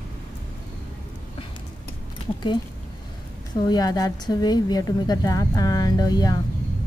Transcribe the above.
Okay, so yeah, that's the way we have to make a wrap. And yeah.